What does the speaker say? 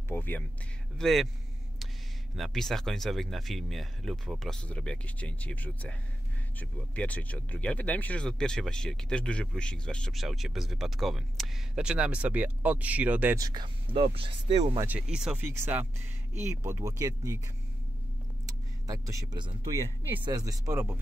Powiem w napisach końcowych na filmie lub po prostu zrobię jakieś cięcie i wrzucę, czy było od pierwszej, czy od drugiej, ale wydaje mi się, że od pierwszej właścicielki. Też duży plusik, zwłaszcza przy aucie bezwypadkowym. Zaczynamy sobie od środeczka. Dobrze, z tyłu macie Isofixa i podłokietnik. Tak to się prezentuje. Miejsca jest dość sporo, bo